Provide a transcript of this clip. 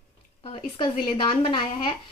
इसका ज़िलेदान बनाया है।